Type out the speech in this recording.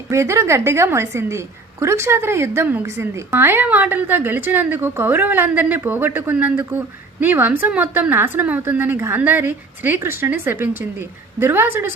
వెదురు గడ్డిగా మొలిసింది. కురుక్షేత్ర యుద్ధం ముగిసింది. మాయా మాటలతో గెలిచినందుకు, కౌరవులందరినీ పోగొట్టుకున్నందుకు నీ వంశం మొత్తం నాశనమవుతుందని గాంధారి శ్రీకృష్ణుని శపించింది. దుర్వాసుడు.